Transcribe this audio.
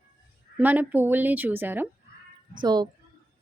మన పువ్వుల్ని చూసారా? సో.